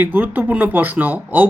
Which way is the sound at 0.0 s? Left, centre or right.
Right.